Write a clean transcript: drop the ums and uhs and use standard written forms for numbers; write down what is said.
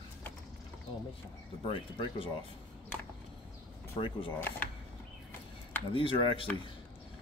Oh, ไม่ใช่ The brake was off. The brake was off. Now these are actually